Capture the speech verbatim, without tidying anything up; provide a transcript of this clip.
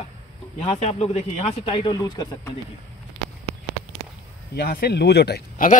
यहाँ से आप लोग देखिए, यहाँ से टाइट और लूज कर सकते हैं। देखिए यहाँ से लूज और टाइट। अगर।